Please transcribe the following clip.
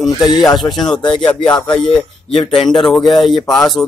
उनका यही आश्वासन होता है कि अभी आपका ये टेंडर हो गया है, ये पास हो।